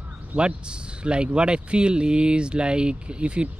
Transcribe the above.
What I feel is like if you